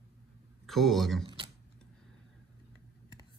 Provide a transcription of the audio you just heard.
Cool looking.